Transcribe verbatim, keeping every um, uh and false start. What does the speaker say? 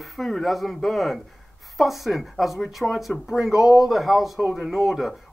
Food hasn't burned, fussing as we try to bring all the household in order.